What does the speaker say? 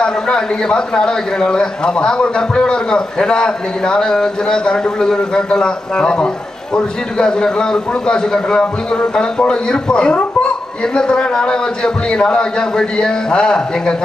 காரணம்னா நீங்க பார்த்து நாடகம் வைக்கிறனால நாங்க ஒரு கற்பனையோட இருக்கோம். ஏன்னா இன்னைக்கு நாடகம் வந்துச்சுன்னா கரண்ட் பில்லு கட்டலாம், ஒரு சீட்டு காசு கட்டலாம், ஒரு குழு காசு கட்டலாம் அப்படிங்கிற ஒரு கணக்கோட இருப்போம். என்னத்தெல்லாம் நாடகம் வச்சு எப்படி நீங்க நாடகம் வைக்காம போயிட்டீங்க? எங்க.